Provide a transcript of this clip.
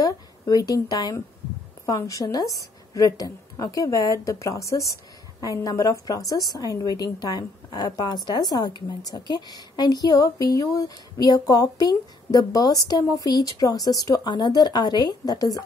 Waiting time function is written, okay, where the process and number of process and waiting time are passed as arguments. Okay, and here we are copying the burst time of each process to another array, that is.